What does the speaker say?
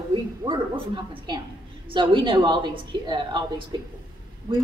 We're from Hopkins County, so we know all these people. We